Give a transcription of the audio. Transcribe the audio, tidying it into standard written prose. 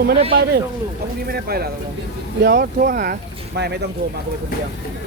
ไม่ได้ไปดิ พรุ่งนี้ไม่ได้ไปเหรอตกลง เดี๋ยวโทรหา ไม่ต้องโทรมากูไปคนเดียว